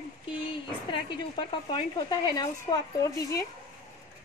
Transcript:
कि इस तरह की जो ऊपर का पॉइंट होता है ना, उसको आप तोड़ दीजिए।